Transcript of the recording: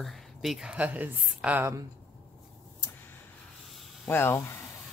Because, well,